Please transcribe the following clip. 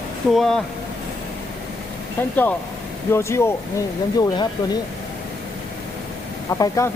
ตัว แท่นเจาะโยชิโอนี่ยังอยู่นะครับตัวนี้ เอาไป